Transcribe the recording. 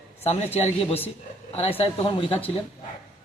সামনে চেয়ারে গিয়ে বসি। আর আই সাহেব তখন মুড়ি খাচ্ছিলেন।